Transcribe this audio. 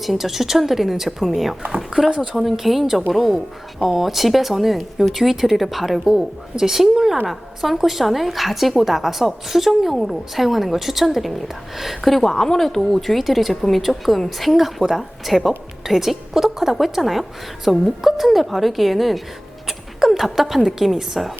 진짜 추천드리는 제품이에요. 그래서 저는 개인적으로 집에서는 이 듀이트리를 바르고 이제 식물라나 선쿠션을 가지고 나가서 수정용으로 사용하는 걸 추천드립니다. 그리고 아무래도 듀이트리 제품이 조금 생각보다 제법 되직 꾸덕하다고 했잖아요. 그래서 목 같은 데 바르기에는 조금 답답한 느낌이 있어요.